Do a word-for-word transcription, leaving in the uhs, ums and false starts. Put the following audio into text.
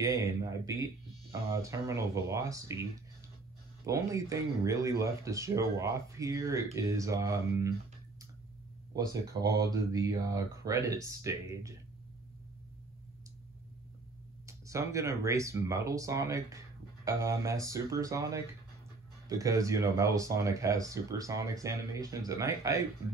Game. I beat uh, Terminal Velocity. The only thing really left to show off here is, um, what's it called? The uh, credit stage. So I'm gonna race Metal Sonic um, as Super Sonic, because, you know, Metal Sonic has Super Sonic's animations, and I, I